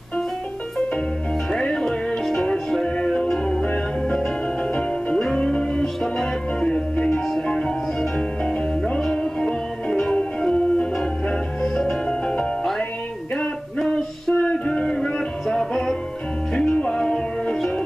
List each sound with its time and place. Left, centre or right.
1.5 s music: centre
13.4 s music: centre
14.4 s music: centre